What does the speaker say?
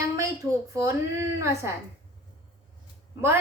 ยังไม่ถูกฝนว่าสัน บ่